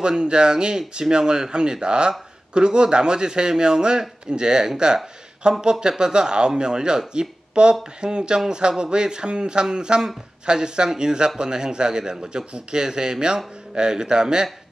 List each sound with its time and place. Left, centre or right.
0.2 s speech: right